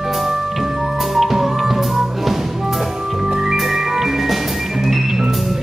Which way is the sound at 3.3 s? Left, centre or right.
Right.